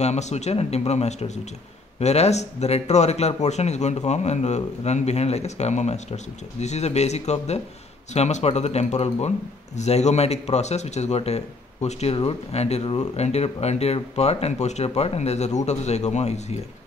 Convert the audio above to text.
Squamous suture and tympanomastoid suture. Whereas the retroauricular portion is going to form and run behind like a squamomastoid suture. This is the basic of the squamous part of the temporal bone. Zygomatic process, which has got a posterior root, anterior root, anterior part and posterior part, and there's a root of the zygoma is here.